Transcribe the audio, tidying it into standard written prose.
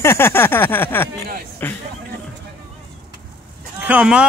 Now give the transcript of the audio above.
Be nice. Come on.